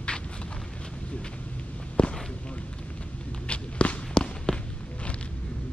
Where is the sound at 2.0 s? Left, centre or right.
Left.